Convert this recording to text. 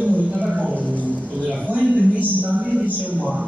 Guitarra con De La Fuente, me dice también, dice.